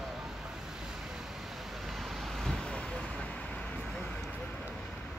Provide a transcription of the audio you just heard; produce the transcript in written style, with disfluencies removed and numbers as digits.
(no speech)